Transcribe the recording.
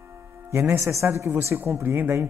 E é necessário que você compreenda a